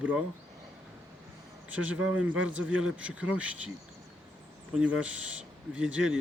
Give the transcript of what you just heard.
Przeżywałem bardzo wiele przykrości, ponieważ wiedzieli,